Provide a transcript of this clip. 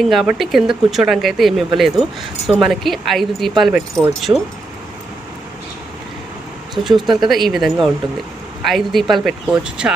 కాబట్టి కింద కూర్చోడానికి అయితే ఏమి ఇవ్వలేదు. సో మనకి 5 దీపాలు పెట్టుకోవచ్చు. సో చూస్తారు కదా, ఈ విధంగా ఉంటుంది. 5 దీపాలు పెట్టుకోవచ్చు.